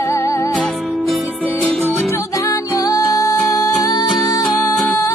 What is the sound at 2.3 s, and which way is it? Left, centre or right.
Music, left.